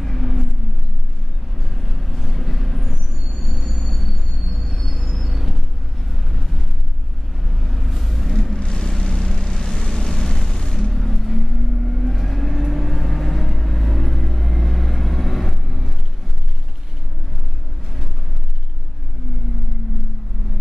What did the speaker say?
(no speech)